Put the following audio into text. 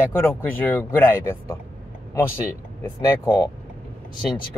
360ぐらいですと。もしですね、こう、新築。